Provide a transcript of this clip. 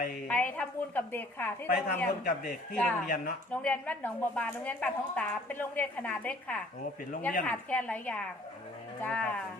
ไปทำบุญกับเด็กค่ะ ที่ ไปทำบุญกับเด็กที่โรงเรียนเนาะ โรงเรียนวัดหนองบัวบานโรงเรียนบ้านท้องตา เป็นโรงเรียนขนาดเล็กค่ะ โอ้เป็นยัง โรงเรียน ขาดแคลนหลายอย่าง โอ้ จ้า ครับผม